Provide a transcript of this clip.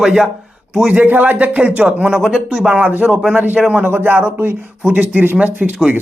ভাইয়া, তুই যে খেলা যে খেলছত, মনে কর যে তুই বাংলাদেশের ওপেনার হিসেবে মনে কর যে আরো তুই 25-30 ম্যাচ ফিক্স করে গেছিস।